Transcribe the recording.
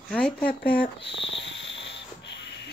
Hi, Pep Pep.